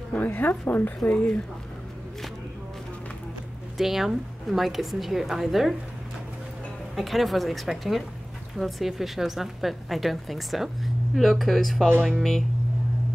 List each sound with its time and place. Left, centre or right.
0.1 s a woman's voice: left
1.0 s speech: left
3.7 s a woman's voice: centre
7.0 s a woman's voice: centre